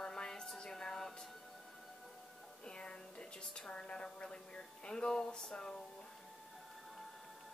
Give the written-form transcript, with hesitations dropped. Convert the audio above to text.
Minus to zoom out, and it just turned at a really weird angle, so.